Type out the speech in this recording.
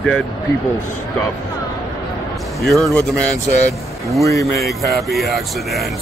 Dead people stuff. You heard what the man said. We make happy accidents.